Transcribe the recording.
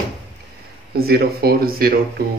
0402.